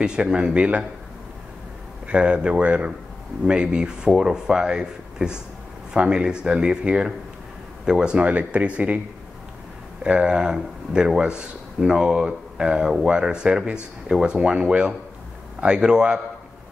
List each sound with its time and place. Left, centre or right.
0.0 s speech: centre
2.0 s speech: centre
10.0 s speech: centre